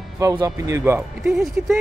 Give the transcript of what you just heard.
pra usar um pneu igual. E tem gente que tem.